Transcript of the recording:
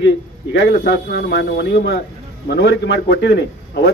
ಈಗಾಗಲೇ ಸಾಕಷ್ಟು ನಾನು ಮನವರಿಕೆ ಮಾಡಿ ಕೊಟ್ಟಿದ್ದೀನಿ.